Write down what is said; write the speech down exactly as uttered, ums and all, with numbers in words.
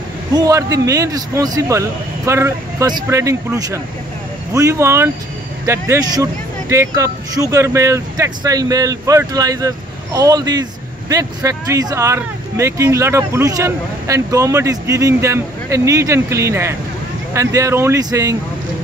Who are the main responsible for, for spreading pollution? We want that they should take up sugar mills, textile mill, fertilizers, all these big factories are making lot of pollution and government is giving them a neat and clean hand. And they are only saying.